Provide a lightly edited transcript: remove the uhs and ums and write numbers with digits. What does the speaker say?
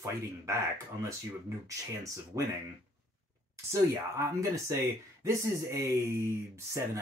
Fighting back unless you have no chance of winning. So yeah, I'm gonna say this is a 7.